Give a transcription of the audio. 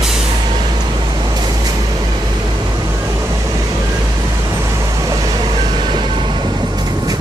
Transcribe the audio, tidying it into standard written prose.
(no speech)